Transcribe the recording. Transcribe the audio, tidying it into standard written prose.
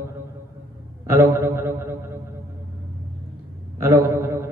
Alo. Alo.